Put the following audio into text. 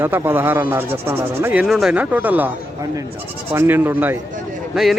జత 16.5 చెప్తున్నారు అన్న. ఎన్ని ఉన్నాయినా టోటల్? 12. 12 ఉన్నాయి. నా ఎన్ని?